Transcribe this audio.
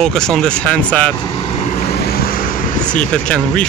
Focus on this handset, see if it can